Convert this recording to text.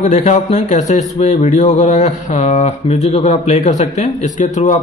देखा आपने कैसे इस पे वीडियो वगैरह म्यूजिक वगैरह प्ले कर सकते हैं। इसके थ्रू आप।